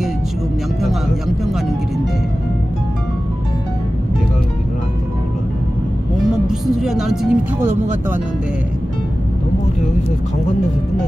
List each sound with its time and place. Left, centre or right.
6.3 s speech: centre